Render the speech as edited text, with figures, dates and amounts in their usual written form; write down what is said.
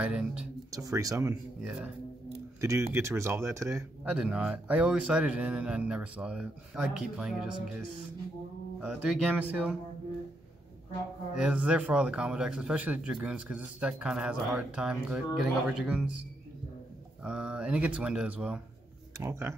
I didn't. It's a free summon. Yeah. Did you get to resolve that today? I did not. I always sided it in and I never saw it. I keep playing it just in case. 3 Gameciel. It's there for all the combo decks, especially Dragoons, because this deck kind of has a hard time getting over Dragoons. And it gets Winda as well. Okay.